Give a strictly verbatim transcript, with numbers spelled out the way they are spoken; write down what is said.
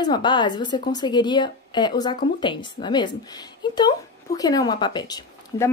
Mesma base, você conseguiria é, usar como tênis, não é mesmo? Então, por que não uma papete? Ainda